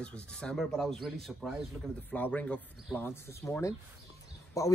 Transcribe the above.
Was December, but I was really surprised looking at the flowering of the plants this morning. But